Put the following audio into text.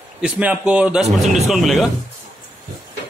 इसमें आपको 10% डिस्काउंट मिलेगा।